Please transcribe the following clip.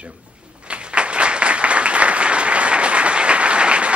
Chairman.